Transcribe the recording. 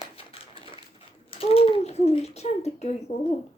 오, 이거 왜 이렇게 안 뜯겨 이거.